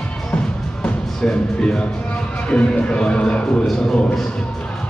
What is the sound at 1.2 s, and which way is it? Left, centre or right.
Speech, left.